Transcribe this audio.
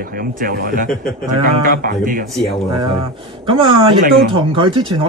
係咁嚼落去咧，就更加白啲嘅。嚼落去。係啊，咁啊，亦都同佢之前我。